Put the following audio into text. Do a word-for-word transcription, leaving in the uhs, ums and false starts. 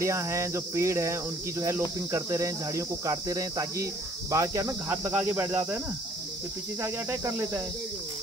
हैं, जो पेड़ हैं उनकी जो है लोपिंग करते रहें, झाड़ियों को काटते रहें, ताकि बाघ क्या ना घात लगा के बैठ जाता है ना, तो पीछे से आगे अटैक कर लेता है।